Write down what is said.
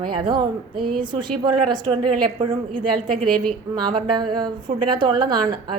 അതോ ഈ സുഷി പോലുള്ള റെസ്റ്റോറൻറ്റുകളിൽ എപ്പോഴും ഇതേപോലത്തെ ഗ്രേവി അവരുടെ ഫുഡിനകത്തുള്ളതാണ്.